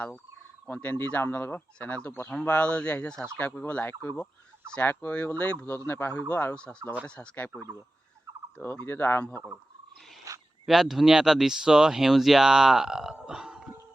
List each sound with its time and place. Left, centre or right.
0.7 s speech: left
10.3 s a sound: right
10.7 s speech: centre